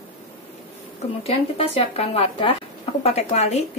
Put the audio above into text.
Kemudian kita siapkan wadah. Aku pakai kuali.